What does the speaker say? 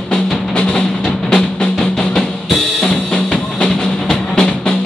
(no speech)